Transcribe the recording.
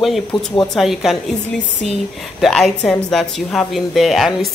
When you put water, you can easily see the items that you have in there, and we